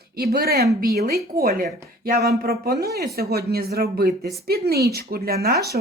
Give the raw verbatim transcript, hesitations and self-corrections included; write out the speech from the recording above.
І беремо білий колір. Я вам пропоную сьогодні зробити спідничку для нашого.